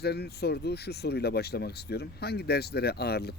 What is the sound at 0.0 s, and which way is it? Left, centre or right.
Speech, left.